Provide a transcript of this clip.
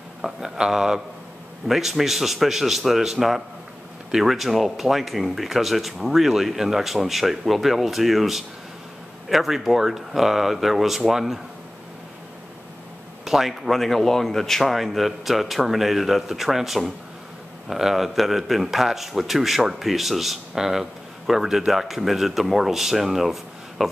Makes me suspicious that it's not the original planking because it's really in excellent shape. We'll be able to use every board. There was one plank running along the chine that terminated at the transom that had been patched with two short pieces. Whoever did that committed the mortal sin of